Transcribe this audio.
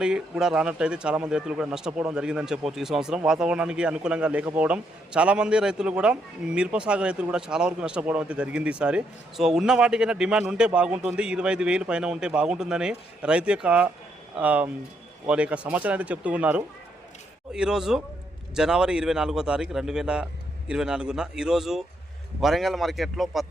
కూడా రానట్టయితే చాలామంది రైతులు కూడా నష్టపోవడం జరిగిందని చెప్పవచ్చు. ఈ సంవత్సరం వాతావరణానికి అనుకూలంగా లేకపోవడం చాలామంది రైతులు కూడా మిరప సాగు రైతులు కూడా చాలా వరకు నష్టపోవడం అయితే జరిగింది ఈసారి. సో ఉన్న వాటికైనా డిమాండ్ ఉంటే బాగుంటుంది, 25,000 పైన ఉంటే బాగుంటుందని రైతు యొక్క వారి యొక్క సమాచారం అయితే చెప్తూ ఉన్నారు. ఈరోజు జనవరి 24వ తారీఖు 2024న ఈరోజు వరంగల్ మార్కెట్లో.